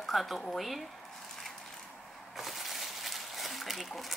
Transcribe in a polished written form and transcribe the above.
아보카도 오일, 그리고